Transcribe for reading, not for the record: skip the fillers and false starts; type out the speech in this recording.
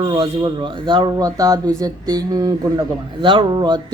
র জবর র, যাররাতা দুই জের তিন গুণ করবা, যাররাতিন।